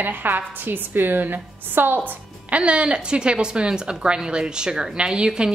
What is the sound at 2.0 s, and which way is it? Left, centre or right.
A woman's voice, right.